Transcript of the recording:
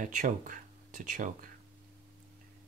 Choke, to choke.